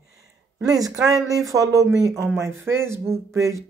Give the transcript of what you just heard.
Please kindly follow me on my Facebook page.